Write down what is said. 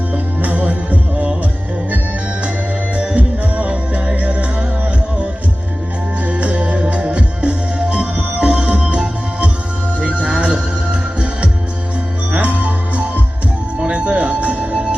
ต้องนอนกอดคน ที่นอกใจเราทุกคืน เพลงช้าลูก ฮะ มองแดนเซอร์เหรอ?